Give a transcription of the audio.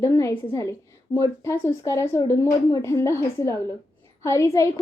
नाहीसे झाले. मोठा सुस्कारा सोडून मोठमोठ्यांदा हसू लागलो. हरीचाही.